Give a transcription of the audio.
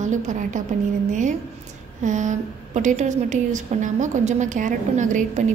ஆலு பராட்டா பண்ணியிருந்தேன். பொட்டேட்டோஸ் மட்டும் யூஸ் பண்ணாமல் கொஞ்சமாக கேரட்டும் நான் கிரேட் பண்ணி.